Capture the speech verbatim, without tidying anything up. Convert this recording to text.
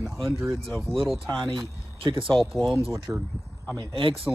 Hundreds of little tiny Chickasaw plums, which are, I mean, excellent.